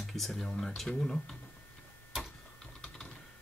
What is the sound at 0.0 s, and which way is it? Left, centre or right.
Speech, centre.